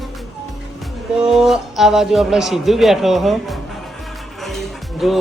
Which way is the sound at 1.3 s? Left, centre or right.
Centre.